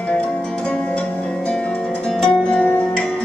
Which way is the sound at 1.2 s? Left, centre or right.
Centre.